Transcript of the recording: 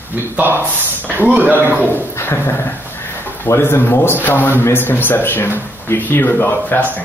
With thoughts. Ooh, that'd be cool. What is the most common misconception you hear about fasting?